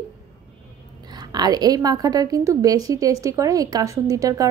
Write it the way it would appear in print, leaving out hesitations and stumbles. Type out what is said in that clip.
আর এই মাখাটার কিন্তু বেশি টেস্টি করে এই কাসুন্দিটার।